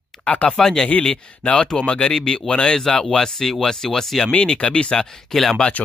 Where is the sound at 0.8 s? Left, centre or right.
Left.